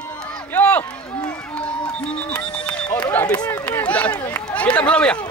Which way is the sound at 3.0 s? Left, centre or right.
Centre.